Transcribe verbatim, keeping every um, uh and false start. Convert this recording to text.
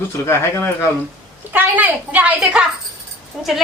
दुसरं काय आहे का नाही घालून? काय नाही, जे आहे ते खा. तुमचे.